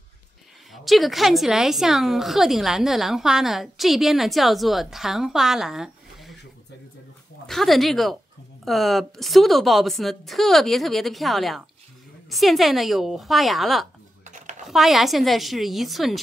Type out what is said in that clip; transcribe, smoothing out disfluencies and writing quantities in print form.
这个看起来像鹤顶兰的兰花呢，这边呢叫做昙花兰。它的这个pseudobulbs 呢特别特别的漂亮。现在呢有花芽了，花芽现在是1寸。